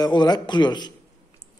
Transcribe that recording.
Olarak kuruyoruz.